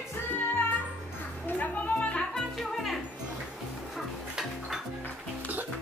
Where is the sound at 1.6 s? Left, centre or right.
Left.